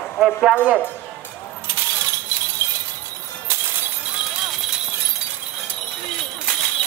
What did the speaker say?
的表演。